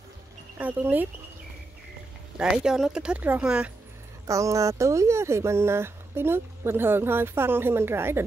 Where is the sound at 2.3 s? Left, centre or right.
Centre.